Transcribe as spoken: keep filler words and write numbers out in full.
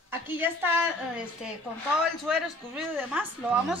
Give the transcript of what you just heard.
Aquí ya está, este, con todo el suero escurrido y demás. Lo vamos